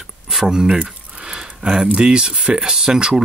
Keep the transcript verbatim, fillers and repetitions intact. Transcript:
from new. Um, these fit a central